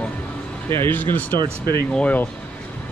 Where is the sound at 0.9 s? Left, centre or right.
Left.